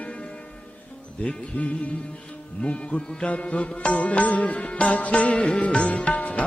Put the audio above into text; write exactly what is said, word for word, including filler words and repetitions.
দেখি মুকুটটা তো পড়ে আছে।